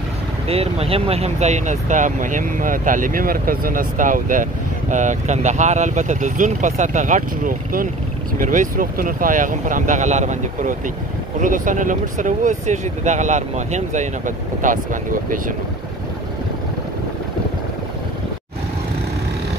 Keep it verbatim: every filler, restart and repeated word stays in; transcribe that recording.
ډېر مهم مهم ځایونه شته، مهم تعلیمي مرکزونه شته او د کندهار البته د زون په سطح غټ روغتون چې میرویس روغتون ورته وایي، هغه هم پر همدغه لار باندې پروت دی. خوږو دوستانو، له موږ سره واوسېږئ، د دغه لار مهم ځایونه به په تاسو باندې وپېژنو.